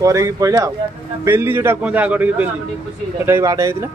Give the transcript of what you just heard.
କରେଇକି ପଇଲା। ଆଉ ବେଲି ଯୋଉଟା କୁହନ୍ତି ଆଗ ଟିକେ ବେଲି, ସେଟା ବି ବାଡ଼େଇ ହେଇଥିଲା।